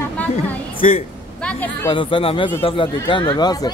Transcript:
Sí. Cuando está en la mesa está platicando, lo hace.